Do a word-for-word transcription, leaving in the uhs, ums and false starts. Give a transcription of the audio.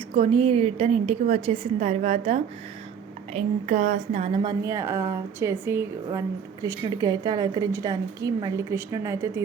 తీసుకొని రిటర్న్ ఇంటికి వచ్చేసిన తర్వాత ఇంకా స్నానం అన్నీ చేసి వన్ కృష్ణుడికి అయితే అలంకరించడానికి మళ్ళీ కృష్ణుడిని అయితే.